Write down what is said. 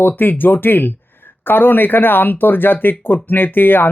অতি জটিল, কারণ এখানে আন্তর্জাতিক কূটনীতি,